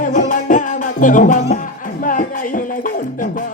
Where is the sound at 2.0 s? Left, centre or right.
Left.